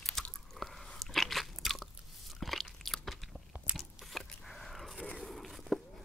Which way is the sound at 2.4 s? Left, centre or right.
Centre.